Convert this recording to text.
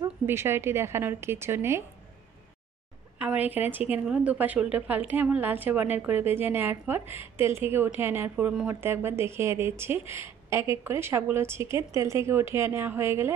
বিষয়টি দেখানোর কিছু নেই। আবার এখানে চিকেনগুলো দুপাশ উল্টে পাল্টে এমন লালচে বর্ণের করে ভেজে নেওয়ার পর তেল থেকে উঠিয়ে নেওয়ার পুরো মুহূর্তে একবার দেখিয়ে দিচ্ছি। এক এক করে সবগুলো চিকেন তেল থেকে উঠিয়ে নেওয়া হয়ে গেলে।